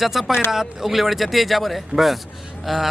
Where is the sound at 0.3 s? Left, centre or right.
Left.